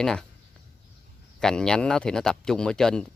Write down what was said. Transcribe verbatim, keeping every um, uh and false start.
Nè, cành nhánh nó thì nó tập trung ở trên.